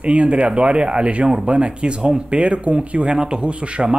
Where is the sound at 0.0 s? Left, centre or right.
Right.